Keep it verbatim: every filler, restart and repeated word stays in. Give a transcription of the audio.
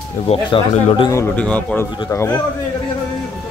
এই বক্সটা এখন লোডিং লোডিং হওয়ার পরে ভিডিও দেখাবো।